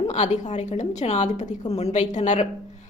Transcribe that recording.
அதிகாரிகளும் ஜனாதிபதிக்கு முன்வைத்தனர்.